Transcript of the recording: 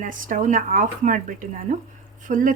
ಸ್ಟವ್ನ of ಮಾಡಿಬಿಟ್ಟು ನಾನು full.